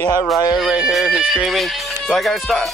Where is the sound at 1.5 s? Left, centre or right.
Centre.